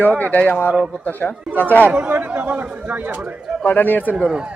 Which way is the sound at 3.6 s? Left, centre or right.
Left.